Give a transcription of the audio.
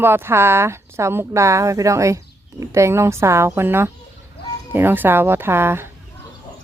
บ่ทาสาวมุกดาไปพี่น้องเอ้ยแต่งน้องสาวคนเนาะ แต่งน้องสาวบ่ทา